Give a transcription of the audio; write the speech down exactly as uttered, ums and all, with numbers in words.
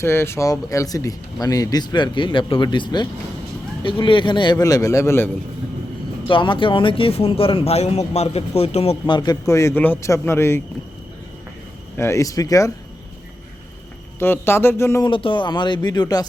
সব এলসিডি মানে ডিসপ্লে আর কি, ল্যাপটপের ডিসপ্লে, এগুলি এখানে অ্যাভেলেবেল অ্যাভেলেবেল। তো আমাকে অনেকেই ফোন করেন, ভাই অমুক মার্কেট কই, তমুক মার্কেট কই। এগুলো হচ্ছে আপনার এই স্পিকার। তো তাদের জন্য মূলত আমার এই ভিডিওটা।